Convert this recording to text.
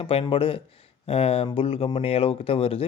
பயன்பாடு புல் கம்பெனி அளவுக்கு தான் வருது.